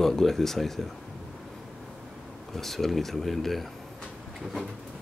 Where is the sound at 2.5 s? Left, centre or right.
Centre.